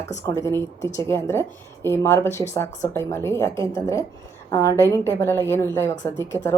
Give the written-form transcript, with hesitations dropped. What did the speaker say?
ಹಾಕಿಸ್ಕೊಂಡಿದ್ದೀನಿ ಇತ್ತೀಚೆಗೆ. ಅಂದರೆ ಈ ಮಾರ್ಬಲ್ ಶೀಟ್ಸ್ ಹಾಕಿಸೋ ಟೈಮಲ್ಲಿ. ಯಾಕೆ ಅಂತಂದರೆ ಡೈನಿಂಗ್ ಟೇಬಲೆಲ್ಲ ಏನೂ ಇಲ್ಲ ಇವಾಗ ಸದ್ಯಕ್ಕೆ ತರೋ.